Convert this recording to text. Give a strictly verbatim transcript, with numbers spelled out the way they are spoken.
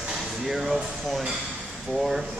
Zero point four.